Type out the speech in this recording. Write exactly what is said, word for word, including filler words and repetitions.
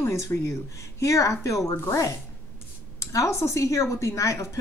Feelings for you. Here I feel regret. I also see here with the Knight of